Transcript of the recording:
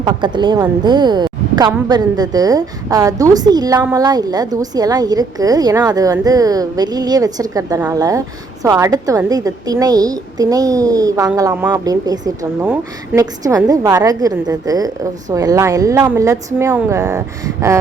பக்கத்துலேயே வந்து கம்பு இருந்தது. தூசி இல்லாமலாம் இல்லை, தூசியெல்லாம் இருக்குது. ஏன்னா அது வந்து வெளியிலேயே வச்சுருக்கிறதுனால. ஸோ அடுத்து வந்து இது திணை வாங்கலாமா அப்படின்னு பேசிகிட்டு இருந்தோம். நெக்ஸ்ட்டு வந்து வரகு இருந்தது. ஸோ எல்லா மில்லட்ஸுமே அவங்க.